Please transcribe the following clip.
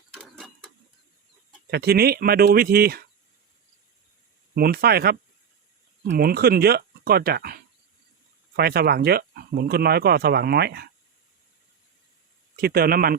แต่ทีนี้มาดูวิธี หมุนไส้ครับ หมุนขึ้นเยอะก็จะไฟสว่างเยอะ หมุนขึ้นน้อยก็สว่างน้อย ที่เติมน้ำมัน